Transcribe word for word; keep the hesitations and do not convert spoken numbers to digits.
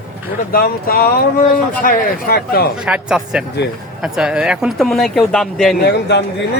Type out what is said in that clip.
ওটার দাম চাও ষাট চাও। ষাট চাচ্ছেন। জি। আচ্ছা, এখন তো মনে হয় কেউ দাম দেয়নি। এখন দাম দিইনি।